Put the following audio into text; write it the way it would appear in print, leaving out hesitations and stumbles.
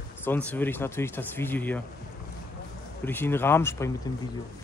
Sonst würde ich natürlich das Video hier, würde ich den Rahmen sprengen mit dem Video.